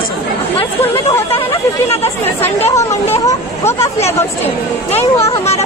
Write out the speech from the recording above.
हर school में तो होता है ना 15 अगस्त में, संडे हो मंडे हो होगा फ्लैग होस्टिंग, नहीं हुआ हमारा।